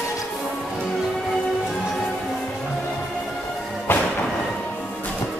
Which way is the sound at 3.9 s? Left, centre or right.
Left.